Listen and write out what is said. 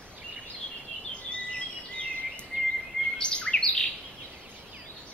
(no speech)